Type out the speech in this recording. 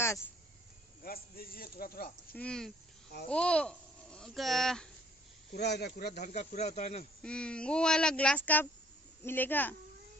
घास। घास दीजिए थोड़ा थोड़ा। वो कुरा है ना, कुरा, धान का कुरा होता है ना। वो वाला ग्लास कप मिलेगा?